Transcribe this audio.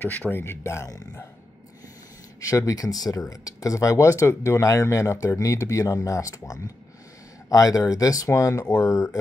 Strange down? Should we consider it? Because if I was to do an Iron Man up there, it'd need to be an unmasked one. Either this one or